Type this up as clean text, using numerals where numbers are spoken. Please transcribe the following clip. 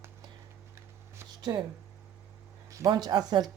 Z czym? Bądź asertywny.